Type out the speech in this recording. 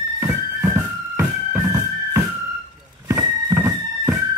(no speech)